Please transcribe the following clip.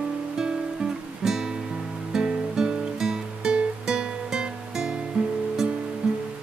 (no speech)